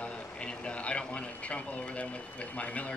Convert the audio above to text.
And I don't want to trample over them with my Miller.